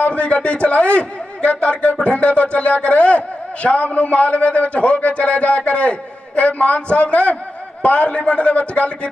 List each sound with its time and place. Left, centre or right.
0.0 s a man's voice: left